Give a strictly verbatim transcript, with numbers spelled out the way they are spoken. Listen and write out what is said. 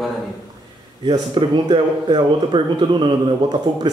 Guarani. E essa pergunta é, é a outra pergunta do Nando, né? O Botafogo precisa